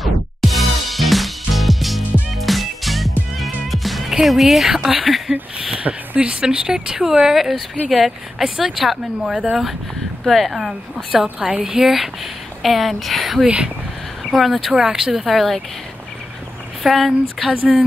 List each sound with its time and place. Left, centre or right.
0.0 s music: centre
4.3 s speech: centre
5.8 s speech: right
6.4 s speech: centre
9.3 s speech: right
10.2 s speech: centre
14.7 s speech: centre
15.2 s speech: centre
16.8 s speech: centre
17.5 s speech: right